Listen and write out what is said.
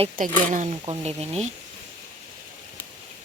ತೆಗಿಯೋಣ ಅಂದ್ಕೊಂಡಿದ್ದೀನಿ.